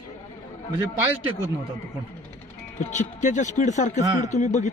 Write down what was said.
म्हणजे पायच टेकवत नव्हता तो कोण. चित्त्याच्या स्पीड सारखं स्पीड तुम्ही बघितलं.